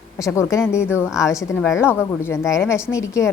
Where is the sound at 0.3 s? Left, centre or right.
Centre.